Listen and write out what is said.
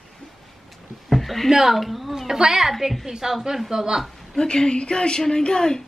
No. If I had a big piece, I was going to throw up. Okay, go, Shannon, go.